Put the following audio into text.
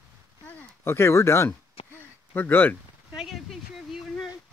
Okay, we're done. We're good. Can I get a picture of you and her?